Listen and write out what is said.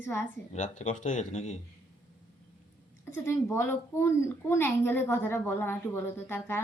কিছু আছে? রাত্রে কষ্ট হয়ে গেছে নাকি? আচ্ছা তুমি বলো, কোন কোন অ্যাঙ্গেলে কথাটা বলো, আমার একটু বলো তো, তার কারণ।